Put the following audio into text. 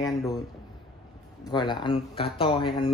Ăn đồ gọi là ăn cá to hay ăn.